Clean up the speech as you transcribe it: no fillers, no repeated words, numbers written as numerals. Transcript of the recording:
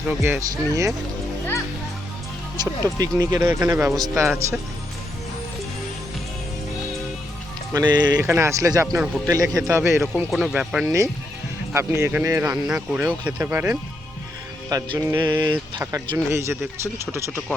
Gas নিয়ে ছোট্ট পিকনিকেরও এখানে ব্যবস্থা আছে। মানে এখানে আসলে যে আপনার হোটেলে খেতে হবে এরকম কোনো ব্যাপার নেই, আপনি এখানে রান্না করেও খেতে পারেন। তার জন্যে থাকার জন্য এই যে দেখছেন ছোট ছোট।